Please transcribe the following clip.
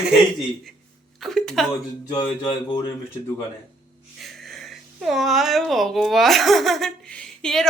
খেয়েছি জয় জয় গৌরের মিষ্টির দোকানে। ভগবান, এর।